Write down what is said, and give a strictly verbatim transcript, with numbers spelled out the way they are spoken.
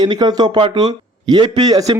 ఎన్నికలతో పాటు AP assembly.